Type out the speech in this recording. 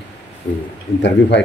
Interview hai.